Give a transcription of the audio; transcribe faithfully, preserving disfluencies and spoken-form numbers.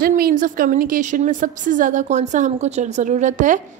Means of communication में सबसे ज़्यादा कौन सा हमको ज़रूरत है?